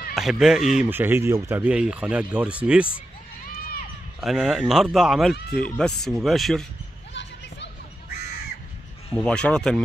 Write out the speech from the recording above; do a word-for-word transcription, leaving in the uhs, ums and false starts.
أحبائي مشاهدي ومتابعي قناة جواهر السويس، أنا النهاردة عملت بث مباشر مباشرة.